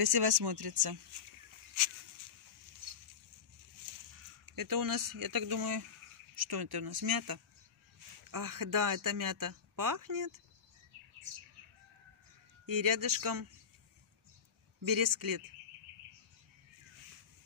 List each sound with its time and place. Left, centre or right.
0.0 s speech: right
4.5 s speech: right
11.1 s bird: right
12.6 s speech: right
14.8 s speech: right